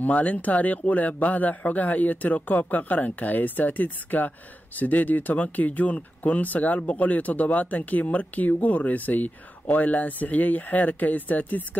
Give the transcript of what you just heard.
Maalin taariikh u leh bahda xogaha iyo tirakoobka qaranka ee statistiska, 18-kii Juun 1970-kii markii ugu horreysay oo la ansixiyey xeerka statistiska.